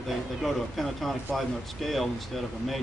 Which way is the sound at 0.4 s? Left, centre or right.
Centre.